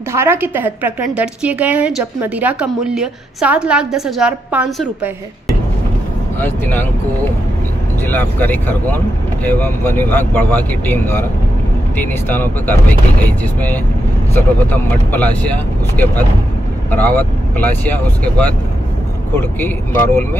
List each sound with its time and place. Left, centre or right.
0.1 s a woman's voice: centre
8.0 s speech: centre